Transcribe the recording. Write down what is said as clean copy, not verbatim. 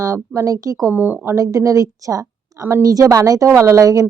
মানে কি কমু, অনেক দিনের ইচ্ছা। আমার নিজে বানাইতেও ভালো লাগে, কিন্তু।